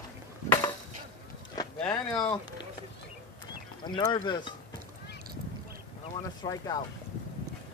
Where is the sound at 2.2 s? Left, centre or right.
Centre.